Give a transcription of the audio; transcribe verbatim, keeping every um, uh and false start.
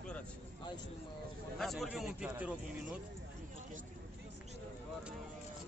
Declarație. Hai să vorbim un pic, te rog, un minut. Doar.